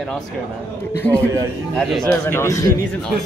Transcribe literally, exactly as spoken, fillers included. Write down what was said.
An Oscar, man. Oh yeah, you I deserve an Oscar. He needs an Oscar.